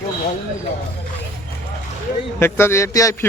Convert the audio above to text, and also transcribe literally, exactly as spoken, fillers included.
Hector ATI.